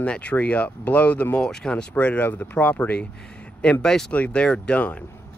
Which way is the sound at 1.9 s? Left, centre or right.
Left.